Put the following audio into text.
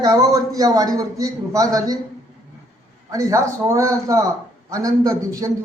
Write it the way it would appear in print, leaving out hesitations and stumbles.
गावावरती, या वाडीवरती कृपा झाली आणि ह्या सोहळ्याचा आनंद दिवसेंदिवस.